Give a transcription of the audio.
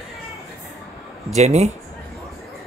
Jenny.